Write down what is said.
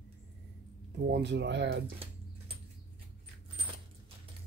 The ones that I had.